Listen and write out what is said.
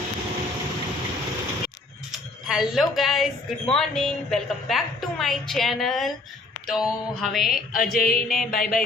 Hello guys, good morning, welcome back to my channel. તો હવે અજયને by bye.